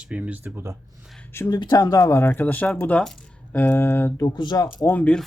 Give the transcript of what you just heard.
USB'mizdi bu da. Şimdi bir tane daha var arkadaşlar. Bu da 9'a 11.